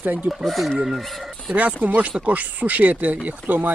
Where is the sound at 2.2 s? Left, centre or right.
Right.